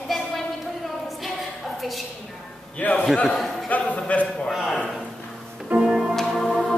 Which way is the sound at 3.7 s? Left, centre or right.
Left.